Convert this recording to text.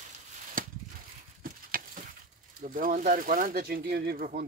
Dobbiamo andare 40 cm di profondità.